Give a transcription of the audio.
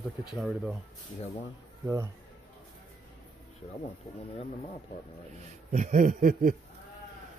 The kitchen already though. You have one? Yeah. Shit, I want to put one of them in my apartment right now.